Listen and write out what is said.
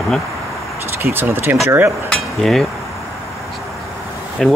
Just to keep some of the temperature out. Yeah. And